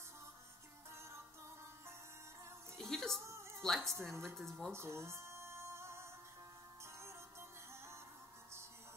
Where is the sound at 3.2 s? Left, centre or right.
Right.